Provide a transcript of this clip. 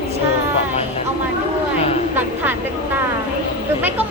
ใช่ ประมาณนั้น เอามาด้วย หลักฐานต่างๆ หรือไม่ก็